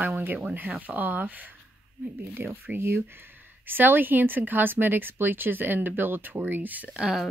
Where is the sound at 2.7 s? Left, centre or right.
Right.